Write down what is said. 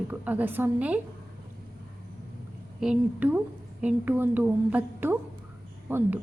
ಆಗ 0 8 8 1 9 1.